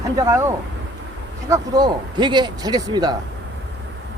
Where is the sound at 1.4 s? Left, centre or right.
Centre.